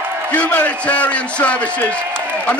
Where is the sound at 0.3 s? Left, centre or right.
Centre.